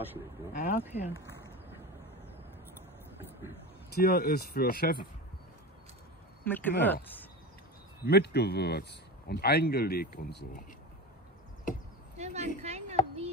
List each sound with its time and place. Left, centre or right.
0.5 s speech: left
3.9 s speech: left
6.4 s speech: centre
8.0 s speech: left
12.2 s a sound: right